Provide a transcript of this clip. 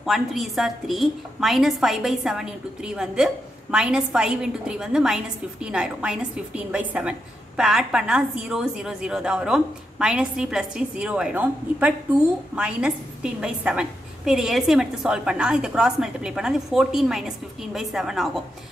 1 3 are 3 minus 5 by 7 into 3 வந்து minus 5 into 3 வந்து minus 15 ஆயிடும். Minus 15 by 7. இப்போ ஆட் பண்ணால் 0 0 0 தான் வரும். Minus 3 plus 3 0 ஆயிடும். இப்போ 2 minus 15 by 7. இப்போ இதை எல்சிஎம் எடுத்து சால்வ் பண்ணால், இதை கிராஸ் மல்டிப்ளை பண்ணால் இது 14 minus 15 by 7 ஆகும்.